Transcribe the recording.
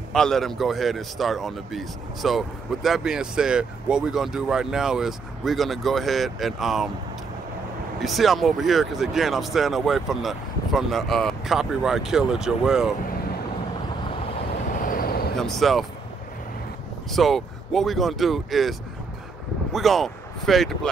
I let him go ahead and start on the beats. So with that being said, what we're gonna do right now is we're gonna go ahead and you see I'm over here because again, I'm staying away from the copyright killer Joel himself. So what we're gonna do is we're gonna fade to black.